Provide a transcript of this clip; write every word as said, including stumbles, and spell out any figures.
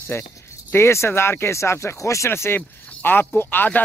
से तीस हजार के हिसाब से खुश नसीब आपको आधा।